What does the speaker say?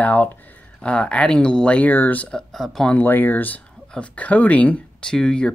About adding layers upon layers of coating to your